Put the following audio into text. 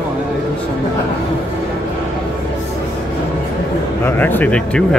Actually, they do